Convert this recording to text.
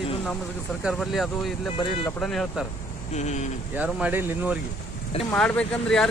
ಇದು ನಮ್ಮ ಸರ್ಕಾರ ಬರ್ಲಿ, ಅದು ಇಲ್ಲೇ ಬರೀ ಲಪಡನೆ ಹೇಳ್ತಾರೆ. ಯಾರು ಮಾಡಿಲ್ಲ ಇನ್ನೂವರೆಗೆ. ಮಾಡ್ಬೇಕಂದ್ರೆ ಯಾರು.